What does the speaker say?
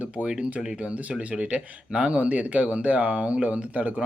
போயிடுன்னு சொல்லிட்டு வந்து சொல்லிட்டு நாங்கள் வந்து எதுக்காக வந்து அவங்கள வந்து தடுக்கிறோம்.